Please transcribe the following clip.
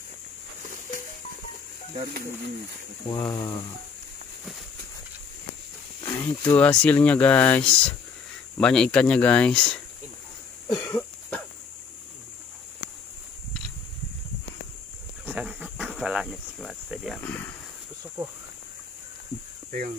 Dari ujungnya. Wah. Itu hasilnya, guys. Banyak ikannya, guys. Kepalanya sih, Mas, dia. Pegang.